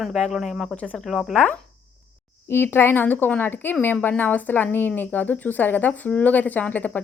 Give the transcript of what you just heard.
రెండు బ్యాగులు ఉన్నాయి మాకు వచ్చేసరికి లోపల. ఈ ట్రైన్ అందుకోనాటికి మేము పడిన అవస్థలు అన్నీ ఇన్ని కాదు. చూసారు కదా, ఫుల్గా అయితే చెమటలు అయితే.